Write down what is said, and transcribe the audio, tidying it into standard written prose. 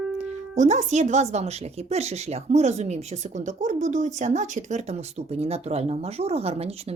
У нас є два з вами шляхи. Перший шлях: ми розуміємо, що секундакорд будується на четвертому ступені натурального мажора гармонічного.